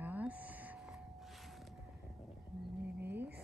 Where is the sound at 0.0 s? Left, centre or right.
Centre.